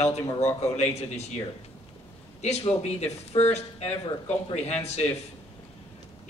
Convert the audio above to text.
Held in Morocco later this year. This will be the first ever comprehensive.